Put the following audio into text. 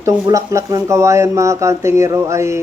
Itong bulaklak ng kawayan mga kaantingero ay